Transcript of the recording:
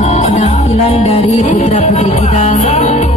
Penampilan dari putra-putri kita.